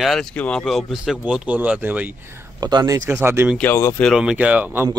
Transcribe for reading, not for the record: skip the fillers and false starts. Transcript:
यार इसके वहाँ पे ऑफिस से बहुत कॉल आते हैं भाई, पता नहीं इसका शादी में क्या होगा, फेरों में क्या, हमको।